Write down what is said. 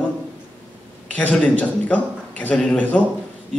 가솔린 있지 않습니까? 가솔린으로 해서.